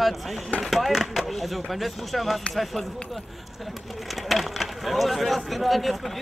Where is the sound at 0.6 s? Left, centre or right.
Centre.